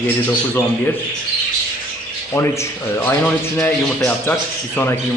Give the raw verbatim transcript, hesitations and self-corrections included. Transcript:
yedi, dokuz, on bir, on üç, ayın on üçüne yumurta yapacak. Bir sonraki yumurta.